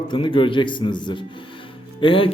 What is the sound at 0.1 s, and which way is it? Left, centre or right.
A man's voice, centre.